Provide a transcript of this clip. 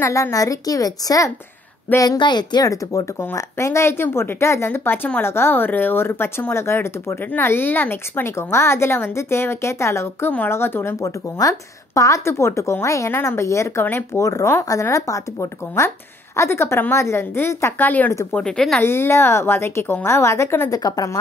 நல்லா நறுக்கி வச்ச வெங்காயத்தையும் எடுத்து போட்டுக்கோங்க. வெங்காயத்தையும் போட்டுட்டு அதில் வந்து பச்சை மிளகா ஒரு பச்சை மிளகா எடுத்து போட்டுட்டு நல்லா மிக்ஸ் பண்ணிக்கோங்க. அதில் வந்து தேவைக்கேற்ற அளவுக்கு மிளகாத்தூளும் போட்டுக்கோங்க. பார்த்து போட்டுக்கோங்க, ஏன்னா நம்ம ஏற்கனவே போடுறோம், அதனால் பார்த்து போட்டுக்கோங்க. அதுக்கப்புறமா அதில் வந்து தக்காளி எடுத்து போட்டுட்டு நல்லா வதக்கிக்கோங்க. வதக்கினதுக்கப்புறமா.